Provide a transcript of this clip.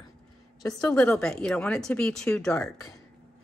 Just a little bit. You don't want it to be too dark.